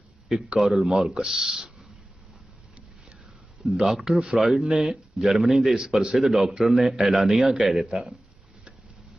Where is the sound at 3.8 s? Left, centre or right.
Centre.